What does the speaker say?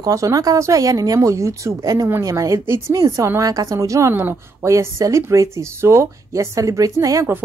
Because ɔno ankasa so ɛyɛ ne nneɛma wɔ YouTube ɛne ho nneɛma. It means sɛ ɔno ankasa no ogyina hɔnom no, ɔyɛ celebrity. So yɛ celebrity na yɛ nkurɔfoɔ.